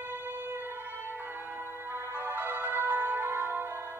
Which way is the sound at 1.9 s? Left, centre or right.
Right.